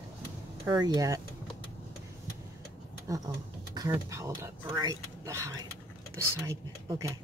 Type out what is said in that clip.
her yet. Uh-oh, car pulled up right beside me. Okay.